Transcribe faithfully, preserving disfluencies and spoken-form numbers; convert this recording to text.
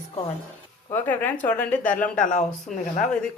చేసుకోవాలి. Okay friends, చూడండి, దర్లంటే అలా వస్తుంది కదా ఇది.